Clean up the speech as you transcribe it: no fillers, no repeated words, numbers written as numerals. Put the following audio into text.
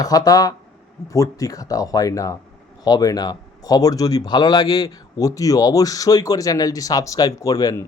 খাতা ভর্তি খাতা হয় না, হবে না। খবর যদি ভালো লাগে অতি অবশ্যই করে চ্যানেলটি সাবস্ক্রাইব করবেন।